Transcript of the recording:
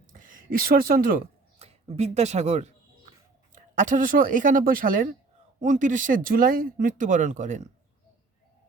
ঈশ্বরচন্দ্র বিদ্যাসাগর 1891 সালের 29শে জুলাই মৃত্যুবরণ করেন।